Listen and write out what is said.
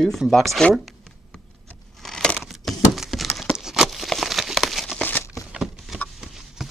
From box 4.